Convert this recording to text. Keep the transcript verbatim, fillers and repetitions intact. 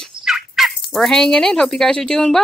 We're hanging in. Hope you guys are doing well.